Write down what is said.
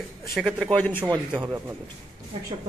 সেক্ষেত্রে কয়দিন সময় দিতে হবে আপনাদের? এক সপ্তাহ।